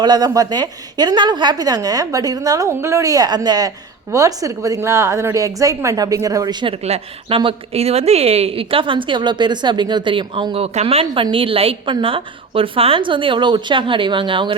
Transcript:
தான் பார்த்தேன். இருந்தாலும் ஹாப்பி தாங்க. பட் இருந்தாலும் உங்களுடைய அந்த வேர்ட்ஸ் இருக்குது பார்த்தீங்களா, அதனுடைய எக்ஸைட்மெண்ட் அப்படிங்கிற ஒரு விஷயம் இருக்குல்ல, நமக்கு இது வந்து விக்கா ஃபேன்ஸ்க்கு எவ்வளோ பெருசு அப்படிங்கிறது தெரியும். அவங்க கமெண்ட் பண்ணி லைக் பண்ணால் ஒரு ஃபேன்ஸ் வந்து எவ்வளோ உற்சாகம் அடைவாங்க. அவங்க.